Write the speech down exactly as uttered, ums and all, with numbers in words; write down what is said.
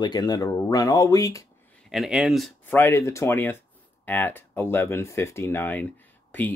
And then it'll run all week and ends Friday the twentieth at eleven fifty-nine p.